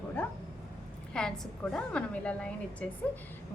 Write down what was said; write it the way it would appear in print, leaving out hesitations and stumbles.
కూడా హ్యాండ్స్కి కూడా మనం ఇలా లైన్ ఇచ్చేసి.